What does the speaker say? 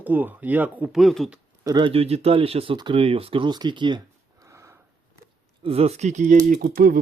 Я купив тут радіодеталі, зараз відкрию. Скажу, за скільки я її купив.